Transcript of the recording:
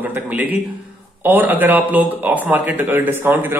तक मिलेगी। और अगर आप लोग of market discount की तरफ।